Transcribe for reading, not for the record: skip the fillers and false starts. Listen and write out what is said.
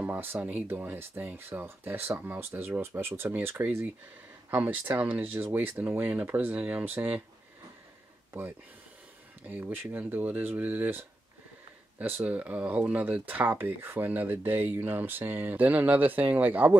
My son, he doing his thing. So that's something else that's real special to me. It's crazy how much talent is just wasting away in the prison, you know what I'm saying? But hey, what you gonna do? It is what it is. That's a whole nother topic for another day, you know what I'm saying? Then another thing, like, I